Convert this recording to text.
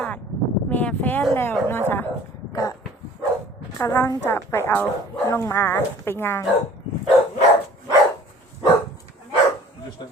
แม่แฟนแล้วเนาะจ้ะก็กำลังจะไปเอาน้องหมาไปย่าง Just